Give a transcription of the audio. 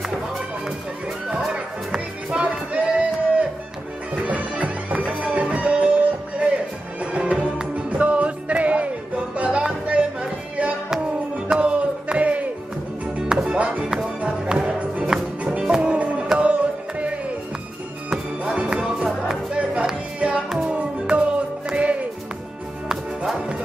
Vamos a Puerto Rico ahora con Ricky Martin. 1, 2, 3. 1, 2, 3. Pasito para adelante, María. 1, 2, 3. Pasito para atrás. 1, 2, 3. Pasito para adelante, María. 1, 2, 3. Pasito.